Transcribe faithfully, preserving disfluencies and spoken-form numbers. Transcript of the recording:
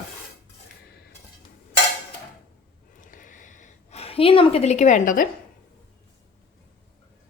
ഇനി നമുക്കിതിലേക്ക് വേണ്ടത്